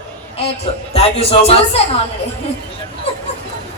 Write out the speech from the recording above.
Thank you so much. చూసాను already.